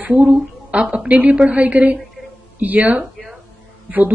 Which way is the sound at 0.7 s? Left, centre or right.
Right.